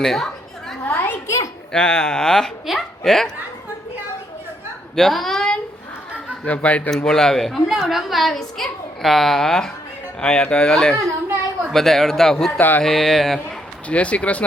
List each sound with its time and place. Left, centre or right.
0.0 s a woman's voice: centre
0.9 s a sound: left
1.7 s speech: centre
4.9 s a sound: centre
6.4 s speech: centre
6.9 s a woman's voice: centre
12.5 s speech: left
12.8 s a woman's voice: centre
13.8 s speech: centre